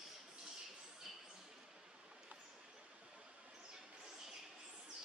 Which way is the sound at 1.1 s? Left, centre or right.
Centre.